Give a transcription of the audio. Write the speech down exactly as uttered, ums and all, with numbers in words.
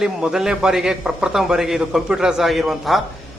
ಮೊದಲನೇ ಬಾರಿಗೆ, ಪ್ರಪ್ರಥಮ ಬಾರಿಗೆ ಇದು ಕಂಪ್ಯೂಟರೈಸ್ ಆಗಿರುವಂತಹ.